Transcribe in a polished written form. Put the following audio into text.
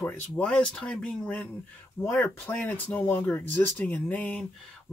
Why is time being written? Why are planets no longer existing in name?